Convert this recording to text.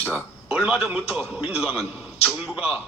얼마 전부터 민주당은 정부가